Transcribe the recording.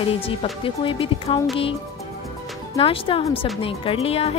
कलेजी पकते हुए भी दिखाऊंगी। नाश्ता हम सब ने कर लिया है।